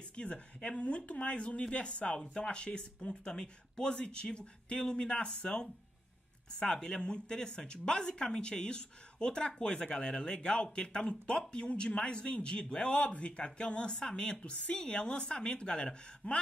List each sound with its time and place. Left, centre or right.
0.1 s speech: left